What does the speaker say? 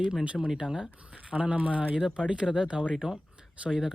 Mention பண்ணிட்டாங்க. ஆனால் நம்ம இதை படிக்கிறத தவறிட்டோம். ஸோ இதை.